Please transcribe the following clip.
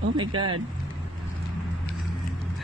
Oh my God.